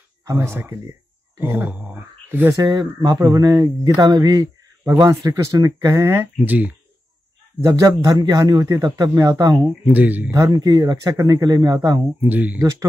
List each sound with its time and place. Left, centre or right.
0.4 s speech: right
2.5 s speech: right
3.2 s speech: right
6.4 s speech: right
7.6 s speech: right
9.9 s speech: centre
10.3 s speech: right
12.2 s speech: centre